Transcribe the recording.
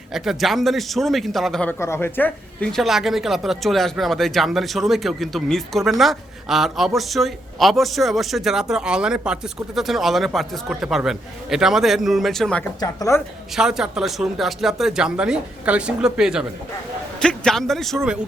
একটা জামদানির শোরুমে কিন্তু আলাদাভাবে করা হয়েছে। তো ইনশাল্লাহ আগামীকাল আপনারা চলে আসবেন আমাদের এই জামদানি শোরুমে, কেউ কিন্তু মিস করবেন না। আর অবশ্যই অবশ্যই অবশ্যই যারা আপনারা অনলাইনে পারচেস করতে চাচ্ছেন, অনলাইনে পারচেস করতে পারবেন। এটা আমাদের নূর ম্যানশন মার্কেট চারতলার 4.5 তলার শোরুমটা আসলে আপনারা এই জামদানি কালেকশনগুলো পেয়ে যাবেন। ঠিক জামদানি শোরুমে।